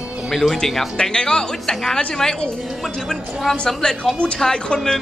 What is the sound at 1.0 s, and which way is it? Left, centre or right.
A woman's voice, left.